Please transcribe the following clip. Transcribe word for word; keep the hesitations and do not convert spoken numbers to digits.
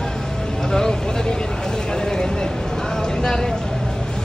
ಅದು.